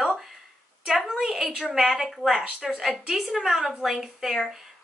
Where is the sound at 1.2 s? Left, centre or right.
Centre.